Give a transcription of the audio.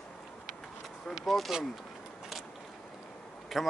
Verboten. Kann